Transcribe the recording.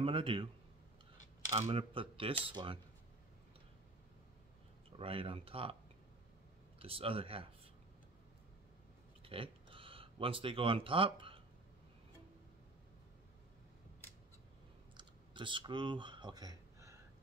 I'm gonna put this one right on top, this other half. Okay, once they go on top, the screw, okay.